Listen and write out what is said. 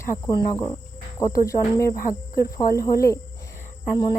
ঠাকুরনগর। কত জন্মের ভাগ্যের ফল হলে এমন।